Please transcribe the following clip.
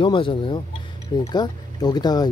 위험하잖아요. 그러니까 여기다가.